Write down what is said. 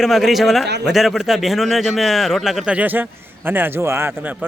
કરી છે વાલા, વધારે પડતા બહેનોને જ અમે રોટલા કરતા જોયા છે. અને જો આ તમે.